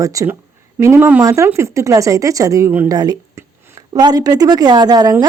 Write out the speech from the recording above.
వచ్చును. మినిమం మాత్రం fifth class అయితే చదివి ఉండాలి. వారి ప్రతిభకి ఆధారంగా.